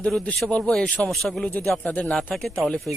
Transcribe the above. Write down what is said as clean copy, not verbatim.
উদ্দেশ্য বলবো, এই সমস্যাগুলো যদি আপনাদের না থাকে তাহলে।